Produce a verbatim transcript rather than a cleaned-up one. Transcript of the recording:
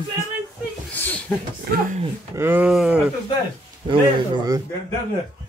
А ты знаешь, до этого даже.